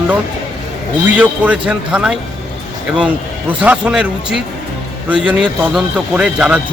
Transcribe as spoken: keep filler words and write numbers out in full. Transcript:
মণ্ডল অভিযোগ করেছেন থানায় এবং প্রশাসনের উচিত প্রয়োজনীয় তদন্ত করে যারা।